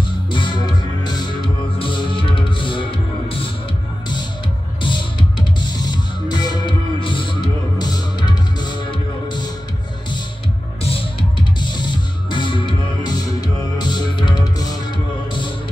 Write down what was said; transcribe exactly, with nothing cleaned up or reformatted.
Уходи, не возвращайся вновь. Я найду себя занес. Улетай, убегай от меня, тоска.